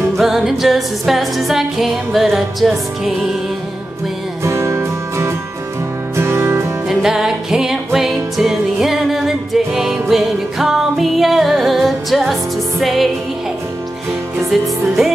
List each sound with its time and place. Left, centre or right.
0.2 s music: centre
4.4 s music: right
6.9 s music: centre